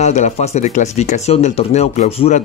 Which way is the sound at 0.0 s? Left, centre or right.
Left.